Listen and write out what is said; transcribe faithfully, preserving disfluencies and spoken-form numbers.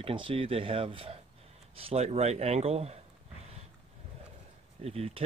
You can see they have slight right angle. If you take